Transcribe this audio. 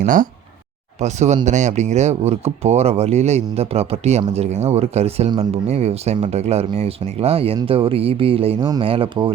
பசுவந்தனை அப்படிங்கிற ஊருக்கு போகிற வழியில் இந்த ப்ராப்பர்ட்டி அமைஞ்சிருக்குங்க. ஒரு கரிசல் மண் பூமி, விவசாயம் பண்ணுறதுக்குலாம் அருமையாக யூஸ் பண்ணிக்கலாம். எந்த ஒரு இபி லைனும் மேலே போகல.